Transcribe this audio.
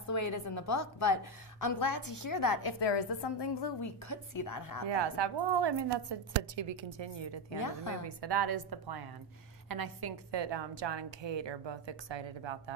The way it is in the book, but I'm glad to hear that if there is a Something Blue, we could see that happen. Yes, well, I mean, that's a to be continued at the end of the movie, so that is the plan. And I think that John and Kate are both excited about that.